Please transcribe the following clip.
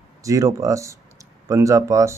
0 pass, Punjab pass.